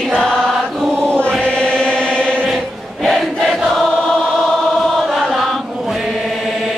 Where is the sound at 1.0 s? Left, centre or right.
Centre.